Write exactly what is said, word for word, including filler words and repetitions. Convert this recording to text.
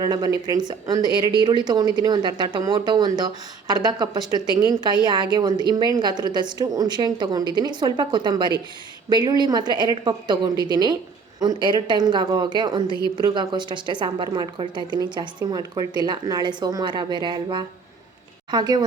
ಬನ್ನಿ ಫ್ರೆಂಡ್ಸ್. ಒಂದು ಎರಡು ಈರುಳ್ಳಿ ತೊಗೊಂಡಿದ್ದೀನಿ, ಒಂದು ಅರ್ಧ ಟೊಮೊಟೊ, ಒಂದು ಅರ್ಧ ಕಪ್ಪಷ್ಟು ತೆಂಗಿನಕಾಯಿ, ಹಾಗೆ ಒಂದು ಇಂಬೆಹಣ್ಣು ಗಾತ್ರದಷ್ಟು ಹುಣಸೆಹಣ್ಣು ತೊಗೊಂಡಿದ್ದೀನಿ, ಸ್ವಲ್ಪ ಕೊತ್ತಂಬರಿ, ಬೆಳ್ಳುಳ್ಳಿ ಮಾತ್ರ ಎರಡು ಪಪ್ ತೊಗೊಂಡಿದ್ದೀನಿ. ಒಂದು ಎರಡು ಟೈಮ್ಗೆ ಆಗೋ ಹಾಗೆ ಒಂದು ಇಬ್ರಿಗಾಗೋಷ್ಟಷ್ಟೇ ಸಾಂಬಾರು ಮಾಡ್ಕೊಳ್ತಾ ಇದ್ದೀನಿ, ಜಾಸ್ತಿ ಮಾಡ್ಕೊಳ್ತಿಲ್ಲ. ನಾಳೆ ಸೋಮವಾರ ಬೇರೆ ಅಲ್ವಾ. ಹಾಗೆ.